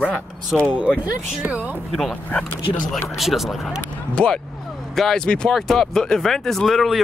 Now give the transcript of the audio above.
Rap. So like, Is that true? You don't like rap. She doesn't like rap. She doesn't like rap. But guys, we parked up. The event is literally